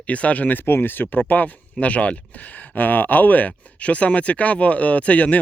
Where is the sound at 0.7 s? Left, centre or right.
Left.